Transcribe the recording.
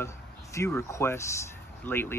A few requests lately.